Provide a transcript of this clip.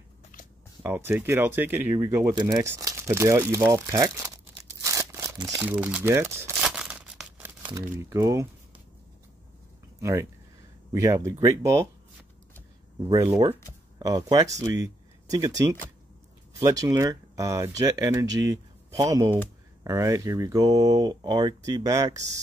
I'll take it. I'll take it. Here we go with the next Padel Evolve pack. And see what we get. Here we go. All right. We have the Great Ball, Rellor, Quaxly, Tinkatink, Fletchinder, Jet Energy, Pomo. All right, here we go. Arctibax.